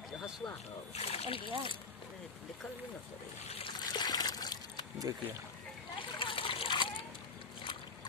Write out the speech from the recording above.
हसुआ हो। देखिए।